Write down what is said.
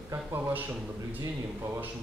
Как по вашим наблюдениям, по вашим